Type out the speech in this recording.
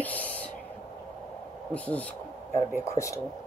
This is gotta be a crystal.